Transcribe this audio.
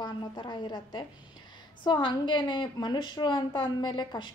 ಅನ್ನೋ ಥರ ಇರುತ್ತೆ. ಸೊ ಹಾಗೇನೆ ಮನುಷ್ಯರು ಅಂತ ಅಂದಮೇಲೆ ಕಷ್ಟ.